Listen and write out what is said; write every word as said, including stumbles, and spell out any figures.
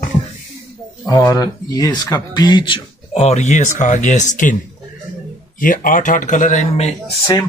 और ये इसका पीच और ये इसका आ गया स्किन। ये आठ आठ कलर है इनमें सेम।